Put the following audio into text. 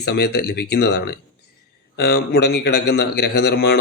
സമയത്ത് ലഭിക്കുന്നതാണ്. മുടങ്ങിക്കിടക്കുന്ന ഗൃഹനിർമ്മാണം.